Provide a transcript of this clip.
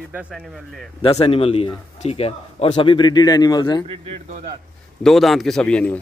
10 animal लिए। 10 animal लिए हैं, ठीक है। और सभी ब्रीडेड एनिमल्स हैं? ब्रीडेड, दो दांत। दो दांत के सभी एनिमल।